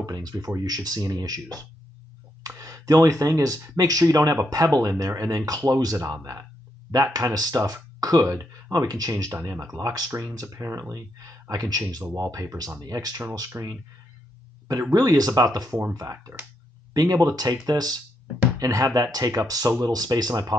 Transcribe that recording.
Openings before you should see any issues. The only thing is make sure you don't have a pebble in there and then close it on that. That kind of stuff could, oh, we can change dynamic lock screens apparently. I can change the wallpapers on the external screen. But it really is about the form factor. Being able to take this and have that take up so little space in my pocket.